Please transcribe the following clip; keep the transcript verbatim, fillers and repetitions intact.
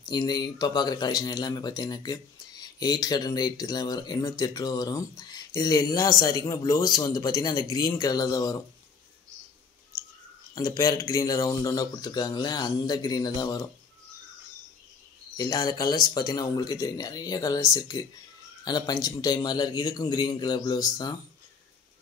இந்த இப்போ பார்க்குற கலெக்ஷன் எல்லாமே பார்த்தீங்கன்னாக்கு eight hundred eight இதெல்லாம் வரும், எண்ணூற்றி எட்டு ரூபா வரும். இதில் எல்லா சாரிக்குமே ப்ளவுஸ் வந்து பார்த்திங்கன்னா அந்த க்ரீன் கலரில் தான் வரும். அந்த பேரட் க்ரீனில் ரவுண்ட் ரவுண்டாக கொடுத்துருக்காங்களே அந்த க்ரீனில் தான் வரும். எல்லா அதில் கலர்ஸ் பார்த்தீங்கன்னா உங்களுக்கே தெரியும், நிறைய கலர்ஸ் இருக்குது. நல்லா பஞ்சு மிட்டாய் மாதிரிலாம் இருக்குது. இதுக்கும் green colour blouse தான்.